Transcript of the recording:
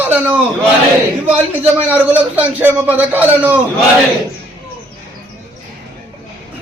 ఇవ్వాలి. నిజమైన అర్హులకు సంక్షేమ పథకాలను.